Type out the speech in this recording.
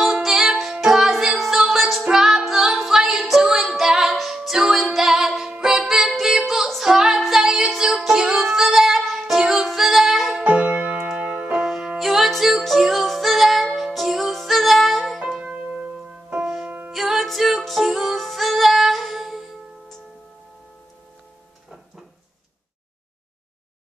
Them causing so much problems. Why you doing that, doing that? Ripping people's hearts out. You too cute for that, cute for that. You're too cute for that, cute for that. You're too cute for that.